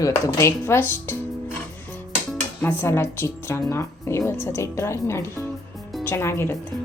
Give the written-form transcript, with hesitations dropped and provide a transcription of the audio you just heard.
ಇವತ್ತು ಬ್ರೇಕ್ಫಾಸ್ಟ್ ಮಸಾಲ ಚಿತ್ರಾನ್ನ. ನೀವು ಒಂದ್ಸತಿ ಟ್ರೈ ಮಾಡಿ, ಚೆನ್ನಾಗಿರುತ್ತೆ.